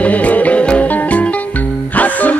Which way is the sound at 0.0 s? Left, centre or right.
Left.